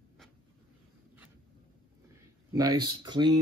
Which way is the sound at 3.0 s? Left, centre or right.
Centre.